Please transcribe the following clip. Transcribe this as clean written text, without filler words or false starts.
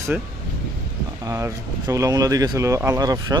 আর শৌলামুলা দিকে ছিল আল আরব।